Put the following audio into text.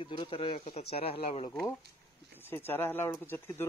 ଦୂରତା ରହିବା କଥା ଚାରା ହେଲା ବେଳକୁ, ସେ ଚାରା ହେଲା ବେଳକୁ ଯେତିକି ଦୂର।